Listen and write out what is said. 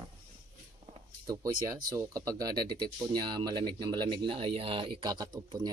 Ito po siya. So kapag na-detect po niya malamig na malamig na ay ika-cut off po niya.